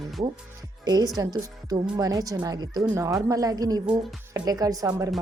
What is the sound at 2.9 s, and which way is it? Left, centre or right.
A woman's voice, right.